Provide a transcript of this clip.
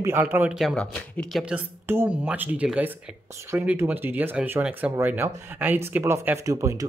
Ultra wide camera, it captures too much detail, guys, extremely too much details. I will show an example right now, and it's capable of f2.2.